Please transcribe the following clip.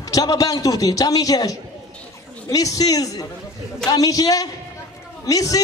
Qa po bën këtu ti? Qa miqe është? Miss Sinzi. Qa miqe je? Miss.